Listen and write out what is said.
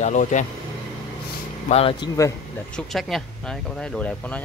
Alo cho em. 309V đẹp xuất sắc nha. Đấy, các bác thấy đồ đẹp của nó.